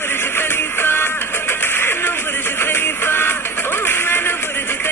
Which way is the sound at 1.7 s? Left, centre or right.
Left.